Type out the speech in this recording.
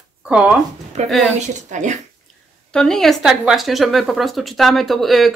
Ko. Poprawiło mi się czytanie. To nie jest tak właśnie, że my po prostu czytamy tą